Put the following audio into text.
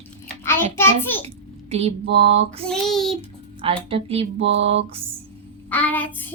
আরেকটা আছে clip box. Clip. আরেকটা ক্লিপ বক্স। আর আছে।